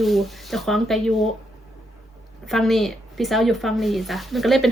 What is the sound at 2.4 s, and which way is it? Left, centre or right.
Speech, centre.